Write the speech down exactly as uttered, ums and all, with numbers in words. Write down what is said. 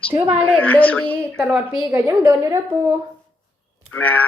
ถือว่าเลขเดินดี ตลอดปีก็ยังเดินอยู่เด้อปู แม่